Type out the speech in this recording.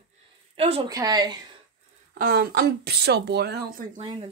It was okay. I'm so bored. I don't think Landon's.